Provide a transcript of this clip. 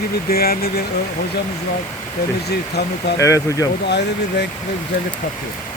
Gibi değerli bir hocamız var. Demirci'yi tanıtan. Evet hocam. O da ayrı bir renk ve güzellik katıyor.